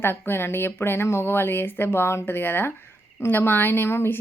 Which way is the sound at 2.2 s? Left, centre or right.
Left.